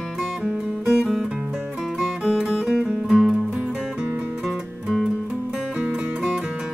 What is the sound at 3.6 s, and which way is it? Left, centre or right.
Music, right.